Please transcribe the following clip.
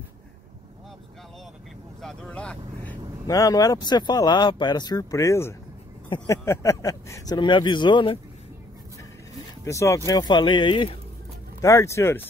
Vamos lá buscar logo aquele pulsador lá. Não, não era pra você falar, rapaz, era surpresa. Você não me avisou, né? Pessoal, que nem eu falei aí. Tarde, senhores.